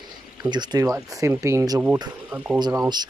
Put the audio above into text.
And just do like thin beams of wood that goes around.